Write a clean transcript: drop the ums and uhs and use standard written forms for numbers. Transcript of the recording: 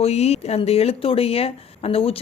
போய் அந்த எழுத்துடைய அந்த.